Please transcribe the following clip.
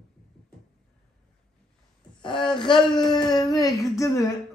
خليك تدري.